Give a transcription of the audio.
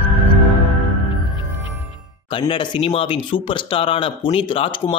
கன்னட சினிமாவின் சூப்பர் ஸ்டாரான புனித் ராஜ்குமார்.